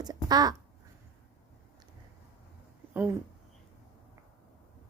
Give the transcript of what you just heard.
아! 어우.